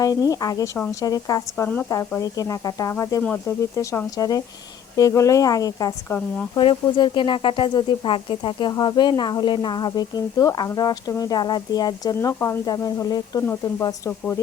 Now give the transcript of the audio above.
হয়নি। আগে সংসারে কাজকর্ম, তারপরে কেনাকাটা। আমাদের মধ্যবিত্ত সংসারে এগুলোই আগে কাজকর্ম। করে পুজোর কেনাকাটা যদি ভাগ্যে থাকে হবে, না হলে না হবে। কিন্তু আমরা অষ্টমী ডালা দেওয়ার জন্য কম দামের হলে একটু নতুন বস্ত্র পরি।